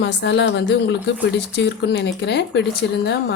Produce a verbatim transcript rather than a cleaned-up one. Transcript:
மசாலா வந்து உங்களுக்கு பிடிச்சிருக்குன்னு நினைக்கிறேன். பிடிச்சிருந்தா.